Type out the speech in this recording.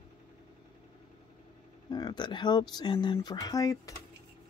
I don't know if that helps. And then for height,